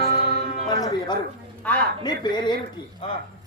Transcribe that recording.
మరి నువ్వు ఎవరు? నీ పేరేమిటి?